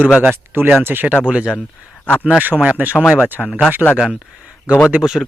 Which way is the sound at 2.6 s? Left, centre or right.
Centre.